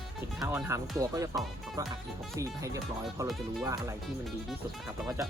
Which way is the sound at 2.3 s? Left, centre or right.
Centre.